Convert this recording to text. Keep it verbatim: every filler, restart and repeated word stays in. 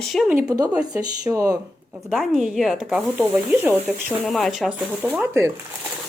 Ще мені подобається, що в Данії є така готова їжа, от якщо немає часу готувати.